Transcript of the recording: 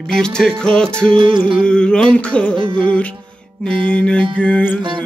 Bir tek hatıran kalır, neyine.